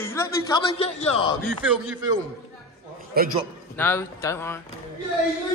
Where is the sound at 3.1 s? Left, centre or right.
Right.